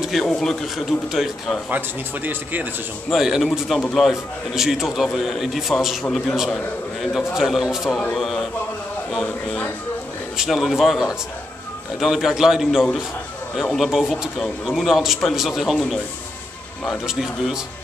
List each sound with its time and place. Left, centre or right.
0.0 s a sound: centre
0.4 s a man's voice: centre
1.7 s speech: right
3.1 s a man's voice: centre
8.1 s a man's voice: centre
10.3 s a man's voice: centre
17.0 s speech: centre